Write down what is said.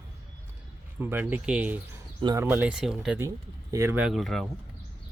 బండికి normal AC ఉంటుంది, air బ్యాగులు రావు.